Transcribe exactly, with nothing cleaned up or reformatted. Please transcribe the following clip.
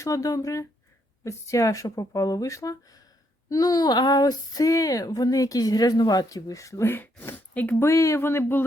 Добре. Ось ця, що попало, вийшла. Ну, а ось це вони якісь грязнуваті вийшли. Якби вони були.